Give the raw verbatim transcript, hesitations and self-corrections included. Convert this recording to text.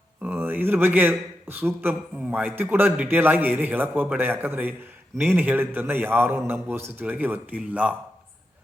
ಇದ್ರ ಬಗ್ಗೆ ಸೂಕ್ತ ಮಾಹಿತಿ ಕೂಡ ಡಿಟೇಲ್ ಆಗಿ ಏನು ಹೇಳಕ್ಕೆ ಹೋಗಬೇಡ. ಯಾಕಂದರೆ ನೀನು ಹೇಳಿದ್ದನ್ನು ಯಾರೂ ನಂಬುವ ಸ್ಥಿತಿಯೊಳಗೆ ಇವತ್ತಿಲ್ಲ.